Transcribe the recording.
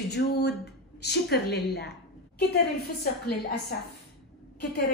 سجود شكر لله. كتر الفسق للأسف، كتر.